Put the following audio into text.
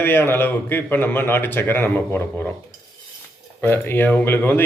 தேவையான அளவுக்கு இப்போ நம்ம நாட்டு சக்கரை நம்ம போட போகிறோம். இப்போ உங்களுக்கு வந்து